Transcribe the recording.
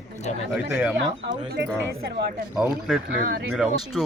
అయితే అమ్మా, అవుట్లెట్ లేదు. మీరు అవుట్.